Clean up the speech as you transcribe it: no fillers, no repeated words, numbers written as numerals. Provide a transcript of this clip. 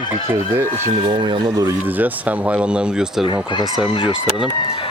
Bitirdi. Şimdi babamın yanına doğru gideceğiz. Hem hayvanlarımızı gösterelim hem kafeslerimizi gösterelim.